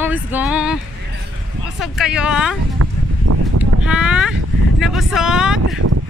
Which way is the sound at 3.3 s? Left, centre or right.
Right.